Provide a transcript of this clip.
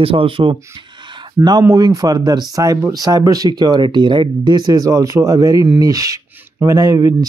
Also. Now moving further, cyber security, right? This is also a very niche. When I